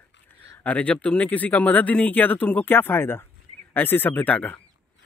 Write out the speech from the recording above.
अरे जब तुमने किसी का मदद ही नहीं किया तो तुमको क्या फ़ायदा ऐसी सभ्यता का।